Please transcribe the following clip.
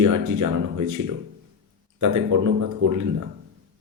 আর্জি জানানো হয়েছিল তাতে কর্ণপাত করলেন না।